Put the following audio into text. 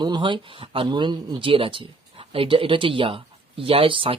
নুন হয় আর নুনের জের আছে, আর এটা হচ্ছে ইয়া, ইয়ায়।